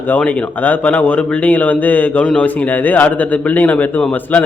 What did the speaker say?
கவனிக்கணும். அதாவது பார்த்தீங்கன்னா ஒரு பில்டிங்கில் வந்து கவனிக்கணும் அவசியம் கிடையாது. அடுத்தடுத்த பில்டிங் நம்ம எடுத்து பஸ்ஸில்.